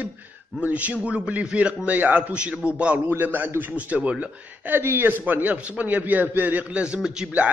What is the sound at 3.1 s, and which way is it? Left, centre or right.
A man's voice, right.